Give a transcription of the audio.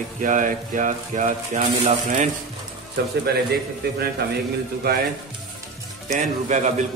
क्या है, क्या क्या क्या मिला फ्रेंड्स। सबसे पहले देख सकते हो फ्रेंड्स, हमें एक मिल चुका है 10 रुपए का, बिल्कुल।